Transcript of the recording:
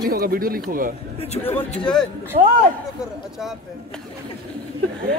नहीं होगा, video leak होगा। अच्छा आप है।